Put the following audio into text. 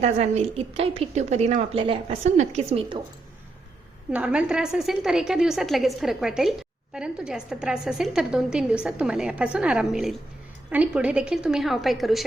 जाणवेल. इतका इफेक्टिव्ह परिणाम आपल्याला यापासून नक्कीच मिळतो. नॉर्मल त्रास असेल तर एका दिवसात लगेच फरक वाटेल, परंतु जास्त त्रास असेल तर 2-3 दिवसात तुम्हाला यापासून आराम मिळेल आणि पुढे देखील तुम्ही हा उपाय करू शकता.